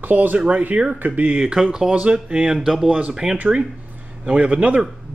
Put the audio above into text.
Closet right here, could be a coat closet and double as a pantry. And we have another